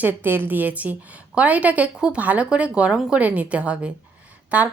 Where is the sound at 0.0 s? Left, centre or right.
Right.